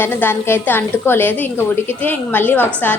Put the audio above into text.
దానికైతే అంటుకోలేదు. ఇంకా ఉడికితే ఇంక మళ్ళీ ఒకసారి.